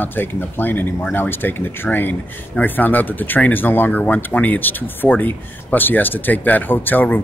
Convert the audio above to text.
Not taking the plane anymore. Now he's taking the train. Now he found out that the train is no longer 120, it's 240. Plus he has to take that hotel room.